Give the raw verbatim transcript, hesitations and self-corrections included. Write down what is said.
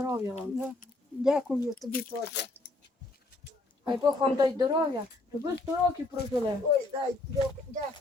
Здоров'я вам. Ну, дякую тобі теж. Хай Бог вам дасть здоров'я, щоб ви сто років прожили. Ой, дай, дякую.